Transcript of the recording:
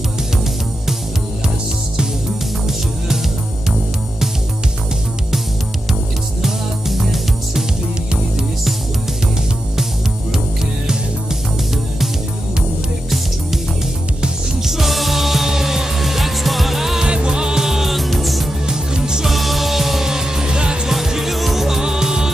The last illusion. It's not meant to be this way. Broken under new extremes. Control, that's what I want. Control, that's what you want.